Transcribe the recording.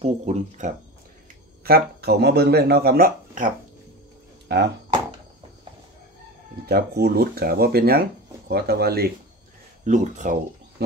ปู่ขุนครับ ครับ เข้ามาเบิ่งเลยเนาะครับเนาะ ครับ เอา จับคู่หลุดกะบ่เป็นหยัง ขอแต่ว่าเลขรูดเข้าเน